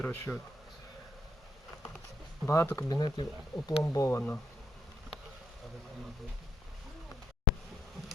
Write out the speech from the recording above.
Що багато кабінетів опломбовано.